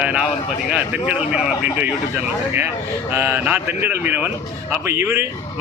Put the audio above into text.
நான் வந்து பார்த்தீங்கன்னா தென்கடல் மீனவன் அப்படின்ட்டு யூடியூப் சேனல் வச்சுருக்கேன். நான் தென்கடல் மீனவன். அப்போ இவர்